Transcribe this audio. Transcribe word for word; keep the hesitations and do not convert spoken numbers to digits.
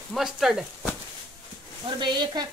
Mustard. और भाई एक है।